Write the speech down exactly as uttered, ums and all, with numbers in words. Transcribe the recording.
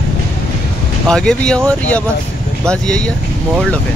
आगे भी है और या बस बस यही है, मोड़ लो फिर।